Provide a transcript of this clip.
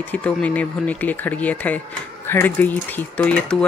थी तो मैंने भुनने के लिए खड़ गई थी। तो ये तुअर।